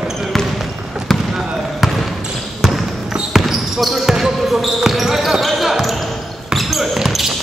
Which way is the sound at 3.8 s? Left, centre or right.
Centre.